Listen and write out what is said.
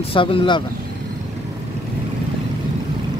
7-Eleven.